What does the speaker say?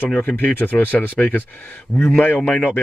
On your computer through a set of speakers. You may or may not be